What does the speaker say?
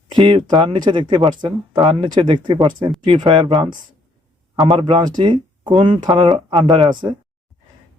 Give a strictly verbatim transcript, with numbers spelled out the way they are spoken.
Pre তার নিচে দেখতে পাচ্ছেন তার নিচে দেখতে পাচ্ছেন pre fire branch, আমার ব্রাঞ্চটি কোন থানার আন্ডারে আছে।